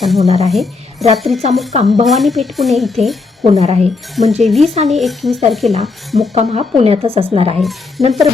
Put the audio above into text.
होणार आहे. रात्रीचा मुक्काम भवानीपेठ पुणे इथे होणार आहे. म्हणजे 20 आणि 21 तारखेला मुक्काम हा पुण्यातच असणार आहे. नंतर.